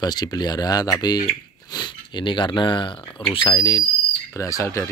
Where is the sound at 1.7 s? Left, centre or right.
Left.